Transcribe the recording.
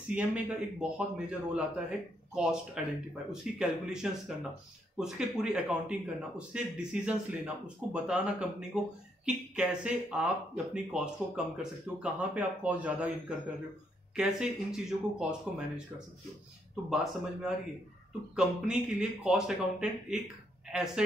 CMA का एक बहुत मेजर रोल आता है कॉस्ट आइडेंटिफाई, उसकी कैलकुलेशंस करना, उसके पूरी अकाउंटिंग करना, उससे डिसीजंस लेना, उसको बताना कंपनी को कि कैसे आप अपनी कॉस्ट को कम कर सकते हो, कहाँ पे आप कॉस्ट ज्यादा इनकर कर रहे हो, कैसे इन चीजों को कॉस्ट को मैनेज कर सकते हो। तो बात समझ में आ रही है? तो कंपनी के लिए कॉस्ट अकाउंटेंट एक एसेट।